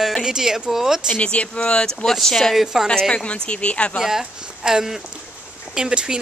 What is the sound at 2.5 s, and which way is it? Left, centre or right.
Speech, centre.